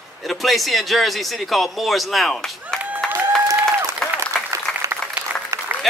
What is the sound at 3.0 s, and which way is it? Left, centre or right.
Applause, centre.